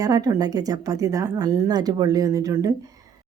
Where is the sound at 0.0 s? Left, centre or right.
Centre.